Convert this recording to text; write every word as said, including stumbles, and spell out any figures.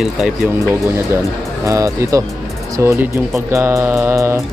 Type yung logo niya dyan. At ito, solid yung pagka.